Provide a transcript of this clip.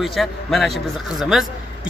Bo'yicha mana shu bizni qizimiz.